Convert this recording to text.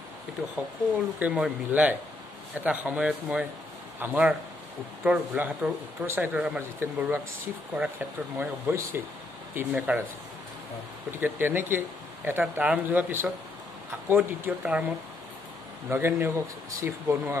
কিন্তু সকলোকে মই মিলাই এটা সময়ত মই আমাৰ উত্তৰ গোলাঘাটৰ উত্তৰ ছাইডৰ আমাৰ জিতেন বৰুৱাক চিফ কৰাৰ ক্ষেত্ৰত মই অৱশ্যেই টীম মেকাৰ আছিলোঁ। গতিকে তেনেকৈ এটা টাৰ্ম যোৱাৰ পিছত আকৌ দ্বিতীয় টাৰ্মত নগেন নেওগক চিফ বনোৱা।